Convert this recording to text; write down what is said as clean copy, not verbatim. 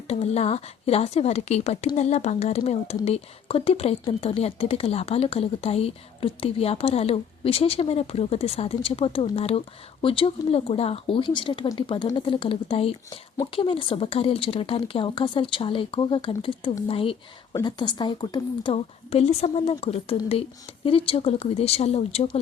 వల్ల ఈ రాశి వారికి పట్టిందల్లా బంగారమే అవుతుంది. కొద్ది ప్రయత్నంతోనే అత్యధిక లాభాలు కలుగుతాయి. వృత్తి వ్యాపారాలు విశేషమైన పురోగతి సాధించబోతూ ఉన్నారు. ఉద్యోగంలో కూడా ఊహించినటువంటి పదోన్నతులు కలుగుతాయి. ముఖ్యమైన శుభకార్యాలు జరగటానికి అవకాశాలు చాలా ఎక్కువగా కనిపిస్తూ ఉన్నాయి. ఉన్నత స్థాయి కుటుంబంతో పెళ్లి సంబంధం కుదురుతుంది. నిరుద్యోగులకు విదేశాల్లో ఉద్యోగాలు.